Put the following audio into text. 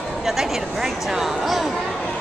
Yeah, they did a great job. Oh.